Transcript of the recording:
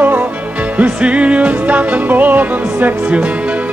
Who see you something more than sexy.